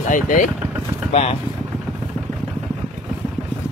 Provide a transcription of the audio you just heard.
អីទេបាទ។